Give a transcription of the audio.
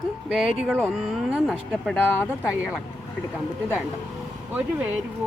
വേരുകളൊന്നും നഷ്ടപ്പെടാതെ തൈകളൊക്കെ എടുക്കാൻ പറ്റും. ഇതാണ്ട് ഒരു വേര്.